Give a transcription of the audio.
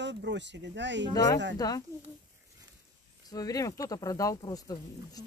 Бросили, да? И да, да. В свое время кто-то продал просто.